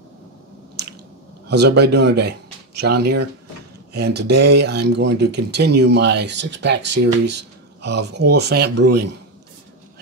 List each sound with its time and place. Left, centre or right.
1.5 s speech: right